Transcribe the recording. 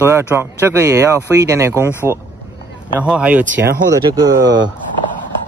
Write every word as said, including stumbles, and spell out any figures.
都要装，这个也要费一点点功夫。然后还有前后的这个。